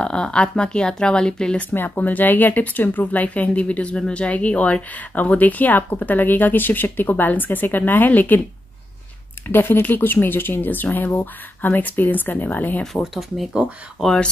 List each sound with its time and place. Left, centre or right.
0.0 s speech: centre
1.7 s speech: left
9.5 s speech: left
12.8 s speech: centre